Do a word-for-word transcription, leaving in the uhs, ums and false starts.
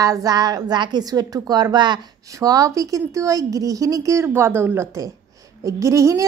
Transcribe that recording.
যা যা কিছু একটু করবা, সবই কিন্তু ওই গৃহিণীর বদৌলতে। ওই গৃহিণীর।